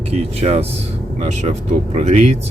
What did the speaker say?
Який час наше авто прогріється.